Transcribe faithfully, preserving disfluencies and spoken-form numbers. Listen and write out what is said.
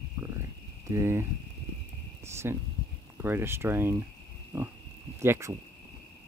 Great there. Great Australian. Oh, the actual.